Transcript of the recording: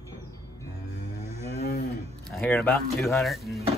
I hear about 200.